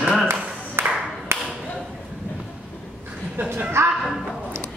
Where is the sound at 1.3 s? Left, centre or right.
Right.